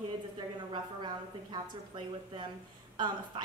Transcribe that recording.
Kids if they're going to rough around with the cats or play with them.